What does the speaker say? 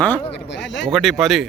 1.10.